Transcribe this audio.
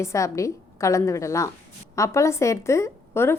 அப்படி கலந்து விடலாம். அப்பளம் சேர்த்து ஒரு